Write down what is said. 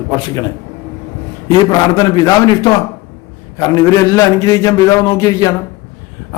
വർഷിക്കണേ. ഈ പ്രാർത്ഥന പിതാവിന് ഇഷ്ടമാണ്. കാരണം ഇവരെല്ലാം അനുഗ്രഹിക്കാൻ പിതാവ് നോക്കിയിരിക്കുകയാണ്.